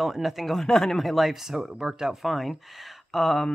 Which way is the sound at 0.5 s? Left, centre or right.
Centre.